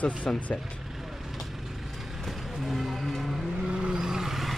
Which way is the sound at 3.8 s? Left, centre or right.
Centre.